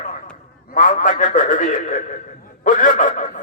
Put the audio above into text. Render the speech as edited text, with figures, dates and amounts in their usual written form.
মালটা কিন্তু হেভি, বুঝলেন না?